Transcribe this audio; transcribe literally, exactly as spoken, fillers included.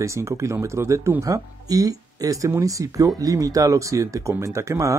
Y cinco kilómetros de Tunja y este municipio limita al occidente con Ventaquemada.